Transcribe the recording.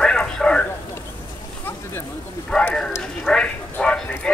Random start. Riders ready. Watch the gate.